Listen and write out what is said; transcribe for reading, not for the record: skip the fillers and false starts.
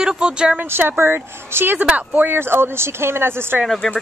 Beautiful German Shepherd. She is about 4 years old and she came in as a stray on November